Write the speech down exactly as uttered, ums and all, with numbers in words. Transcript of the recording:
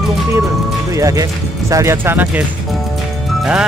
Lumpir itu ya guys. Bisa lihat sana guys. Nah.